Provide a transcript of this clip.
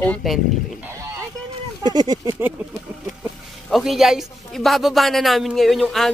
Own tent dito. Okay guys, ibababa na namin ngayon yung aming